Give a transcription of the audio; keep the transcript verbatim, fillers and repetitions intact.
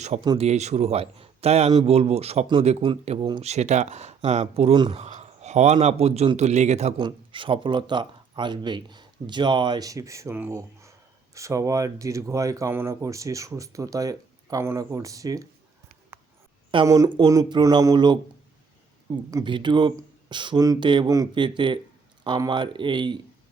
স্বপ্ন দিয়েই শুরু হয়। তাই আমি বলবো, স্বপ্ন দেখুন এবং সেটা পূরণ হওয়া না পর্যন্ত লেগে থাকুন, সফলতা আসবেই। জয় শিবশম্ভু। সবার দীর্ঘায়ু কামনা করছি, সুস্থতায় কামনা করছি। এমন অনুপ্রেরণামূলক ভিডিও শুনতে এবং পেতে আমার এই।